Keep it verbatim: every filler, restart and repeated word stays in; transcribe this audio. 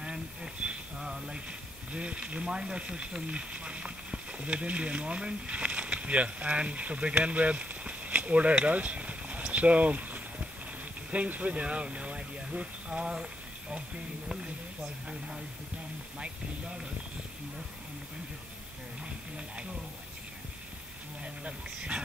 And it's uh, like the reminder system within the environment. Yeah. And to begin with, older adults. So things which No, no idea. which are of daily use, but they might become Might be. hazardous if left unattended. Like I don't know what's here. It looks.